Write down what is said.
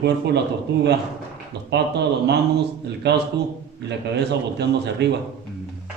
Cuerpo de la tortuga, las patas, las manos, el casco y la cabeza volteando hacia arriba.